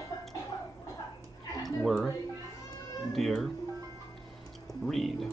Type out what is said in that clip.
Were, deer, read.